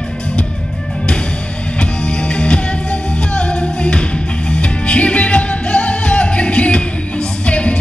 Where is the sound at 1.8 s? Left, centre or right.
Centre.